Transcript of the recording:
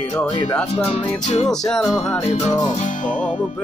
い脱板に注射の針とホーム。